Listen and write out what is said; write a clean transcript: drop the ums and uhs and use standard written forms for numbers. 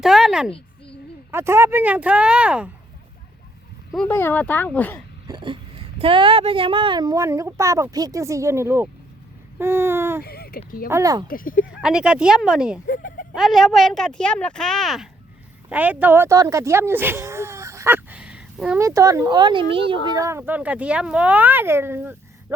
เธอนั่น เอาเธอเป็นอย่างเธอ มึงเป็นอย่างละทางพุ่น เธอเป็นอย่างมาม่วนอยู่กับป่าบักพริกจังสิอยู่นี่ลูก เออ กระเทียม เอาแล้ว อันนี้กระเทียมบ่นี่ เออเหลียวบ่เห็นกระเทียมละค่ะ ไอ้โตต้นกระเทียมอยู่สิ เออมีต้นโอ้นี่มีอยู่พี่น้องต้นกระเทียมโอ้ยเดี๋ยว